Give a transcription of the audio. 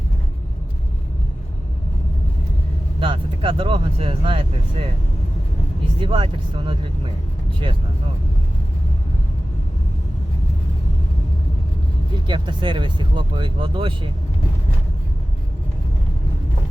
Да, це така дорога, це, знаєте, це издевательство над людьми, чесно. Ну. Тільки автосервіси хлопають в ладоші.